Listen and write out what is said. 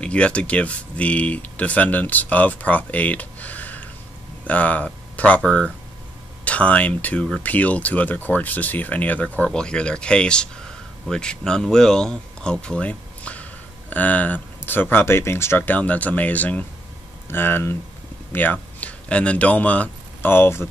You have to give the defendants of Prop 8 proper time to repeal to other courts to see if any other court will hear their case, which none will, hopefully. So Prop 8 being struck down, that's amazing. And yeah. And then DOMA, all of the